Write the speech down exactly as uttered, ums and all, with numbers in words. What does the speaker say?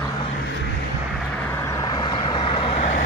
(no speech)